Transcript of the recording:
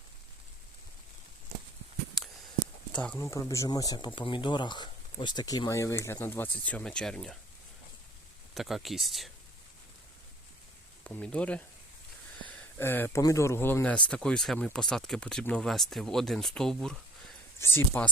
Так, ну пробіжимося по помідорах. Ось такий має вигляд на 27 червня. Така кість. Помідори. Помідору головне з такою схемою посадки потрібно ввести в один стовбур. Всі паски.